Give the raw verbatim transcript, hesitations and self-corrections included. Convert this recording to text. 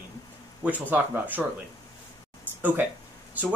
which we'll talk about shortly. Okay, so what